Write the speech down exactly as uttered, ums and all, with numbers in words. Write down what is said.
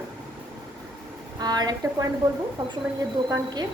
আর একটা পয়েন্ট বলবো, সবসময় নিজের দোকানকে।